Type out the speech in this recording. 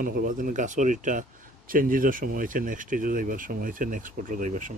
মনে করবা যেন গাছর এটা চেঞ্জেসর সময় হয়েছে, নেক্সট স্টেজও যাইবার সময় হয়েছে, নেক্সট পটও যাইবার সময়।